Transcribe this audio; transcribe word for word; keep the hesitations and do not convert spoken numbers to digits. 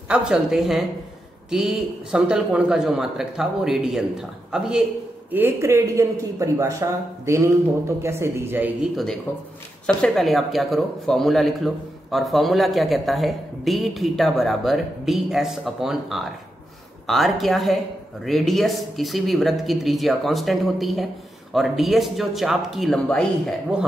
अब चलते हैं कि समतल कोण का जो मात्रक था वो रेडियन था। अब ये एक रेडियन की परिभाषा देनी हो तो कैसे दी जाएगी, तो देखो सबसे पहले आप क्या करो, फॉर्मूला लिख लो। और फॉर्मूला क्या कहता है, डी थीटा बराबर D S upon R. R क्या है, रेडियस, किसी भी वृत्त की त्रिज्या कांस्टेंट होती है, और डी एस जो चाप की लंबाई है वो।